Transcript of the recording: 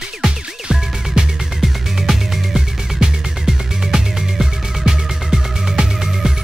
(no speech)